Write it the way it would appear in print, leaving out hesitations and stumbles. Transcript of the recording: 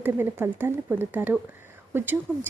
అద్భుతమైన ఫలితాలను పొందుతారు. ఉద్యోగం.